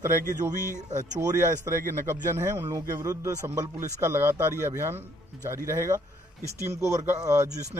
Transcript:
तरह के जो भी चोर या इस तरह के नकबजन हैं उन लोगों के विरुद्ध संभल पुलिस का लगातार ये अभियान जारी रहेगा। इस टीम को जिसने